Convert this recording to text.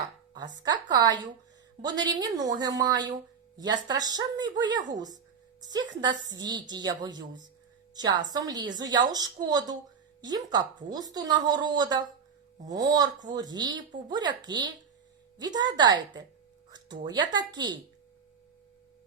А скакаю, бо нерівні ноги маю. Я страшенний боягуз, всіх на світі я боюсь. Часом лізу я у шкоду, їм капусту на городах, моркву, ріпу, буряки. Відгадайте, хто я такий?